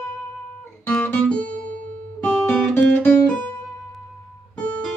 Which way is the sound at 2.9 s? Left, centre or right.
Left.